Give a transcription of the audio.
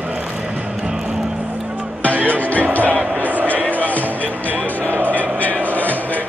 A još bi tako skriva, je težak, je težak.